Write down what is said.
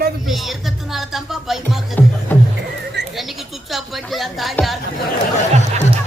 நீ இருக்கிறதுனால தான்ப்பா பயமாக்குது. என்னைக்கு சுவிட்ச் ஆஃப் பண்ணிட்டு என் தாலி யாருக்கு?